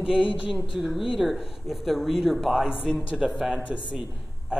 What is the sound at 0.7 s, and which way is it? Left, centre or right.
A woman's voice, centre.